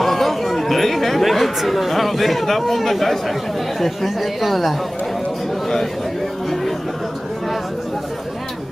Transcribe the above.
Te dije. Ah, no, dije que estaba a punto de caerse. Se prende toda la.